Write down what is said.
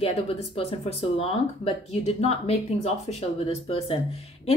Together with this person for so long, but you did not make things official with this person. In